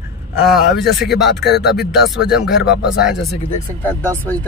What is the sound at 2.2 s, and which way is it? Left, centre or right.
Speech, left.